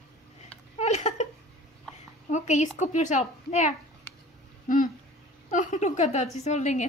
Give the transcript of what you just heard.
Okay, you scoop yourself. There. Oh, look at that. She's holding it.